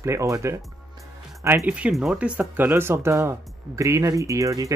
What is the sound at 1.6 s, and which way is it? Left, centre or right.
Speech, centre.